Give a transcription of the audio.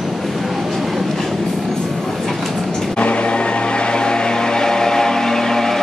(no speech)